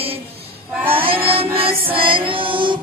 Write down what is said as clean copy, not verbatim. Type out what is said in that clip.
పరమస్వరూప.